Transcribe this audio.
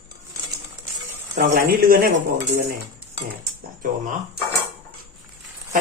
ត្រង់កន្លែងនេះលឿនទេបងប្អូនលឿនទេនេះដាក់ចូលមក។